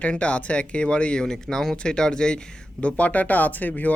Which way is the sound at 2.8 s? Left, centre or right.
Left.